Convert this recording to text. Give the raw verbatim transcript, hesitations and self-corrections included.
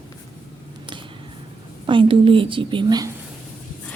Pile two လေးကြည့်ပေးမယ်။